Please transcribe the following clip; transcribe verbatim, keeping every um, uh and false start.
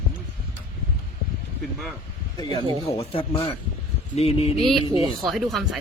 ฟินมากแต่อย่างหนึงที่บอกว่าแซ่บมาก นี่นี่ นี่โหขอให้ดูความใส